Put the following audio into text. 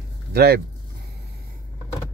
Drive.